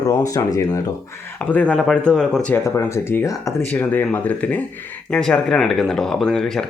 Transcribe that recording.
റോസ്റ്റാണ് ചെയ്യുന്നത് കേട്ടോ. അപ്പോൾ ഇത് നല്ല പഴുത്ത പോലെ കുറച്ച് ഏത്തപ്പഴം സെറ്റ് ചെയ്യുക. അതിനുശേഷം അതേ മധുരത്തിന് ഞാൻ ശർക്കരയാണ് എടുക്കുന്നത് കേട്ടോ. അപ്പോൾ നിങ്ങൾക്ക് ശർക്കര